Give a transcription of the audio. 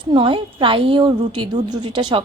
নয়, প্রায়ই ও রুটি, দুধ রুটিটা।